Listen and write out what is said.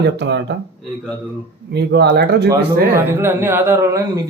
చెప్తున్నారంట. ఏ కాదు. మీకు ఆ లెటర్ చూపిస్తే మా దగ్గర అన్ని ఆధారాలు మీకు.